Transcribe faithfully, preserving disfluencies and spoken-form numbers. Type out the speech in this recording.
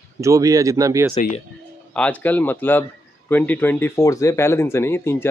जो भी है जितना भी है सही है। आजकल मतलब twenty twenty four से पहले दिन से नहीं, तीन चार।